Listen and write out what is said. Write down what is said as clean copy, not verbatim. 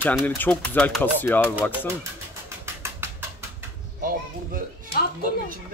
Kendini çok güzel kasıyor abi, baksana. Abi burada bunların içinde.